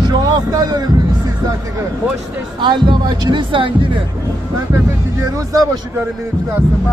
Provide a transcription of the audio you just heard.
Show off نداریم روی این 13 دقیقه. پشتش. الله وکیلی سنگینه. من به فکر یه روز نباشی داره می‌ریم تو دسته.